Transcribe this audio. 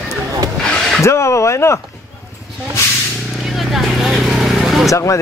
जाउँ अब भएन। चकमा।